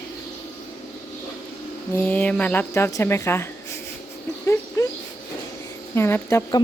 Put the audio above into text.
นี่มารับจ็อบใช่ไหมคะ งานรับจ็อบก็